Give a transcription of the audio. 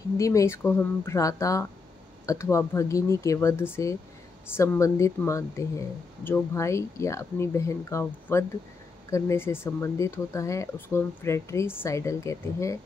हिंदी में इसको हम भ्राता अथवा भगिनी के वध से संबंधित मानते हैं। जो भाई या अपनी बहन का वध करने से संबंधित होता है उसको हम फ्रेट्रिसाइडल कहते हैं।